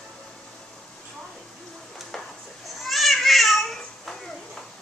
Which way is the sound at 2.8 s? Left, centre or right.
Centre.